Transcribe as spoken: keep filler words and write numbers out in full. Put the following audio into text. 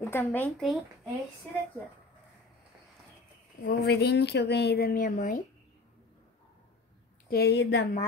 E também tem esse daqui, ó. Wolverine que eu ganhei da minha mãe. Querida.